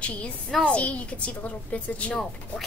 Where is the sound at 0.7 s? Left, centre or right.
Centre.